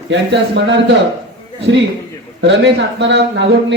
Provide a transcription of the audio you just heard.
यांच्या स्मरणार्थ श्री रमेश आत्माराम नागोठणे.